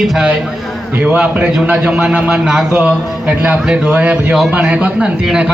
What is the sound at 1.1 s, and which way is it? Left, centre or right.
A man's voice, right.